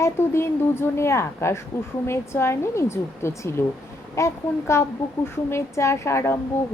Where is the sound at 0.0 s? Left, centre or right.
Left.